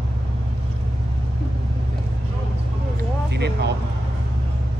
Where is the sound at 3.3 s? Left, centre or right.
Right.